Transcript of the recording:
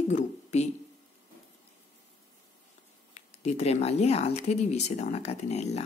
Gruppi di 3 maglie alte divise da una catenella.